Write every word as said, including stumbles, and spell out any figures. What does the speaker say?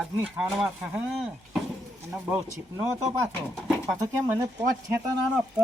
આજની ખાણવા થા અને બહુ છીપનો હતો પાછો પાછો કે મને પાંચ છેતા નાનો.